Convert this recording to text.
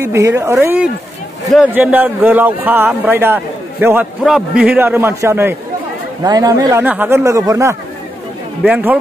बिहिर ओरै जेन्दा गोलावखा। ओमफ्राय दा बेवहाय फुरा बिहिर आरो मानसिया नै नायनानै लानो हागोन लोगोफोरना बेंथल।